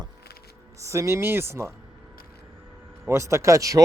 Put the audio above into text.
Семимісна. Ось така чорна.